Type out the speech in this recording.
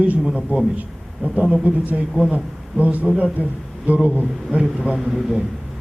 Ближньому на поміч. Напевно, буде ця ікона благословляти дорогу на рятування людей.